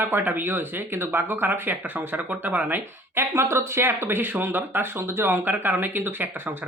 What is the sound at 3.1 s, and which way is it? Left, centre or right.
Speech, right.